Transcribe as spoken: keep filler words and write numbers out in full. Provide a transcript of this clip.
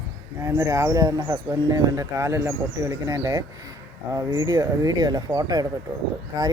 ഞാൻ ഇന്ന് രാവിലെ തന്നെ ഹസ്ബൻഡിനെ എന്റെ കാലെല്ലാം പൊട്ടി ഒലിക്കണതിന്റെ വീഡിയോ വീഡിയോ അല്ല, ഫോട്ടോ എടുത്തിട്ട് കൊടുത്തു. കാര്യം.